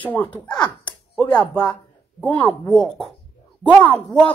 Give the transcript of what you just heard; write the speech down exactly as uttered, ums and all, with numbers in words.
One to ah, Obiaba, go and work. Go and work.